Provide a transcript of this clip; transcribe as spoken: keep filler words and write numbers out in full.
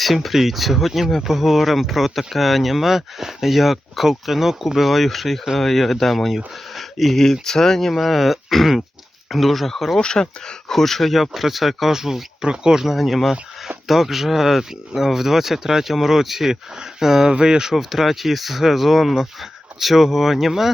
Всім привіт! Сьогодні ми поговоримо про таке аніме, як "Клинок убивающих демонів". І це аніме дуже хороше, хоча я про це кажу про кожне аніме. Також в двадцять третьому році е, вийшов третій сезон цього аніме.